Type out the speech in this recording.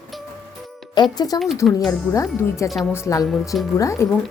1 চা চামচ ধনিয়ার গুঁড়া, 2 চা চামচ লাল মরিচের গুঁড়া এবং